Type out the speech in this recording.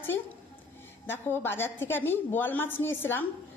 দেখো, বাজার থেকে আমি বোয়াল মাছ নিয়ে এসেছিলাম।